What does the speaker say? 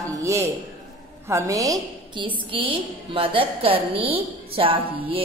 हमें किसकी मदद करनी चाहिए?